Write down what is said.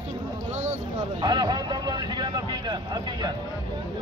Alixon domlani shigani olib kelgan, olib kelgan.